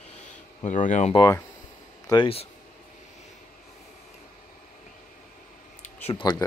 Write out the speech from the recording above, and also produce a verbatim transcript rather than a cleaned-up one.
Whether I go and buy these. Should plug that.